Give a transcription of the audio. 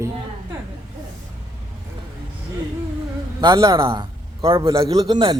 നല്ലതാടാ, കുഴപ്പമില്ല. കിളുക്കുന്നതല്ലേ.